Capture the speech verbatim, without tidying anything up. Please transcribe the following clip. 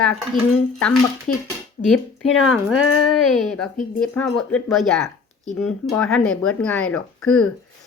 อยากกินตำบักพริกดิบพี่น้องเอ้ยบักพริกดิบเฮาบ่อึดบ่อยากกินบ่ทันได้เบิดง่ายหรอกคือ